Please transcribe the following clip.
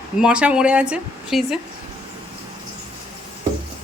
মশা মরে আছে ফ্রিজে।